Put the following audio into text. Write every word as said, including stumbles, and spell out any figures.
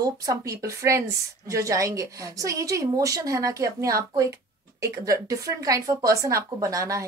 Some people, friends जो जाएंगे। सो ये जो इमोशन है ना कि अपने आप को एक एक different kind of person आपको बनाना है।